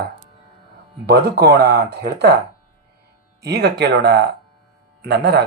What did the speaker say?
ಬದುಕೋಣ ಅಂತ ಹೇಳ್ತಾ ಈಗ ಕೇಳೋಣ ನನ್ನ ರಾಗ.